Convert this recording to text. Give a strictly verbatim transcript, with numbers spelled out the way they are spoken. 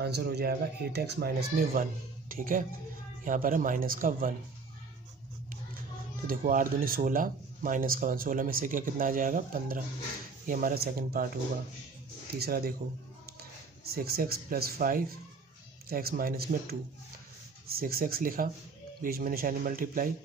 Answer हो जाएगा eight x minus में वन, ठीक है, यहाँ पर है माइनस का वन। तो देखो आठ दूनी सोलह माइनस का वन, सोलह में से क्या कितना आ जाएगा पंद्रह। ये हमारा सेकंड पार्ट होगा। तीसरा देखो six x plus five x minus में to, six x लिखा, बीच में निशानी मल्टीप्लाई।